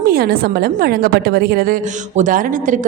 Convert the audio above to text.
கம்மியான சம்பளம் வழங்கப்பட்டு வருகிறது. உதாரணத்திற்கு